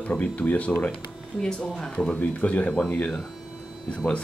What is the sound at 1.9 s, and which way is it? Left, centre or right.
Speech, left.